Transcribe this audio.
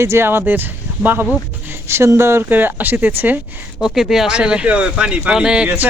এই যে আমাদের মাহবুব সুন্দর করে আসিতেছে, ওকে দিয়ে আসলে অনেক।